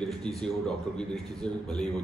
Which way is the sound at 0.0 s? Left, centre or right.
Centre.